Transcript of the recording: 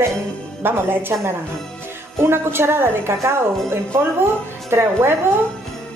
Vamos, le echas naranja. Una cucharada de cacao en polvo, 3 huevos.